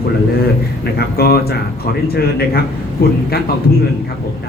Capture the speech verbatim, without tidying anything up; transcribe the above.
คนละเลิกนะครับ ก็จะขอเรียนเชิญนะครับ คุณก้านตองทุ่งเงินครับผม.